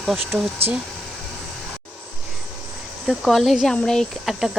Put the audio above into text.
কষ্ট হচ্ছে। তো কলেজে আমরা একটা।